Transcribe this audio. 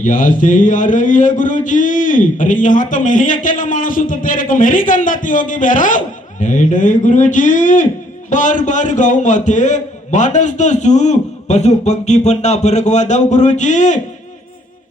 यहाँ से ही आ रही है गुरुजी। अरे, यहाँ तो मैं ही अकेला माणस हूँ, तो तेरे को मेरी गंध आती होगी भैरव। નહીં નહીં ગુરુજી, બાર બાર ગાઉ માથે માણસ તો શું, પશુ પંખી પણ ના ફરકવા દઉં ગુરુજી.